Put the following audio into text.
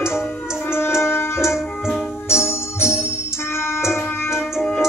(no speech)